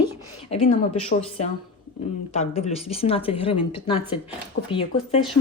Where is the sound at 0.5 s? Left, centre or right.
Left.